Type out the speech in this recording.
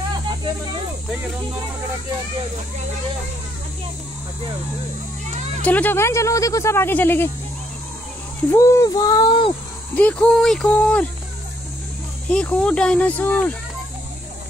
चलो चलो बहन चलो, देखो सब आगे चले गए। वो वाह देखो एक और डायनासोर।